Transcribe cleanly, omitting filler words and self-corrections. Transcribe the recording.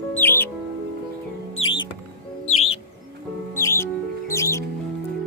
(no speech)